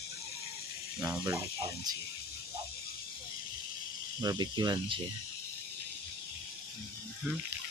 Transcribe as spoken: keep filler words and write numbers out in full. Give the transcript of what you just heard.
No, barbecuehan siya. Barbecuehan siya. Mhm.